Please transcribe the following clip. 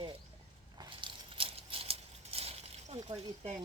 ต้นคอยอีแตง